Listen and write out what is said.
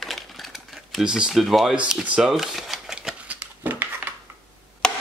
This is the device itself.